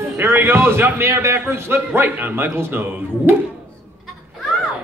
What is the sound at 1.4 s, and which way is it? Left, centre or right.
A man's voice, right.